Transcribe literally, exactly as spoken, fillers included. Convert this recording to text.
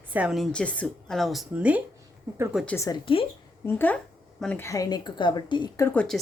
Seven inches అలా వస్తుంది. ఇక్కడికి వచ్చేసరికి ఇంకా మనకి హై నెక్ కాబట్టి ఇక్కడికి వచ్చేసరికి.